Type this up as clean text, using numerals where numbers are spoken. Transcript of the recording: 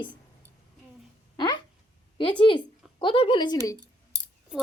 হ্যাঁ, পেয়েছিস? কোথায় ফেলেছিলি?